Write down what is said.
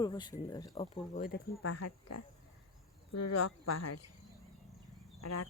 অপূর্ব সুন্দর, অপূর্ব। ওই দেখুন পাহাড়টা, পুরো রক পাহাড়। আর।